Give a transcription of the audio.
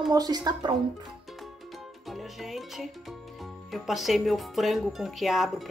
O almoço está pronto. Olha, gente, eu passei meu frango com quiabo.